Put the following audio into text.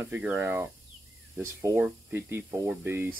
To figure out this 454B.